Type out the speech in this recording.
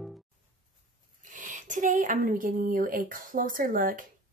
Today I'm going to be giving you a closer look